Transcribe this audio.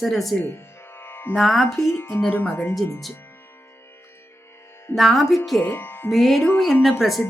സരസിൽ നാഭി എന്നൊരു മകൻ ജനിച്ചു. നാഭിക്ക് മേരു എന്ന് പ്രസിദ്ധ.